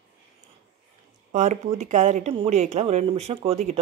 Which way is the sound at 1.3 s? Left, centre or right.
Right.